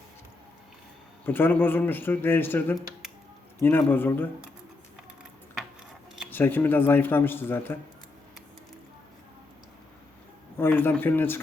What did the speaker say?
Butonu bozulmuştu. Değiştirdim. Yine bozuldu. Çekimi de zayıflamıştı zaten. O yüzden pilini